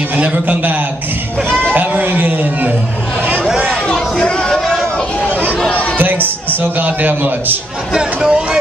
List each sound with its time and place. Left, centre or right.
0.2 s a man's voice: right
1.7 s a sound: right
3.6 s chatter: centre
6.6 s a man's voice: right
7.9 s speech: centre